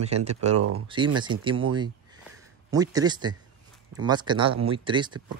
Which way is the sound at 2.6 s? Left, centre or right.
Centre.